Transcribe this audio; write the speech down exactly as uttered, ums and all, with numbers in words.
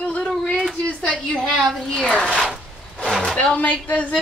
The little ridges that you have here. They'll make the zip.